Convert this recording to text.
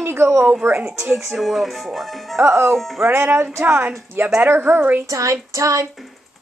You go over and it takes you to World 4. Uh-oh, running out of time. You better hurry. Time, time.